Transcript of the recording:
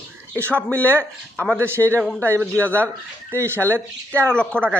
এই সব মিলে আমাদের সেই রকম টাইমে 2023 সালে 13 লক্ষ টাকা।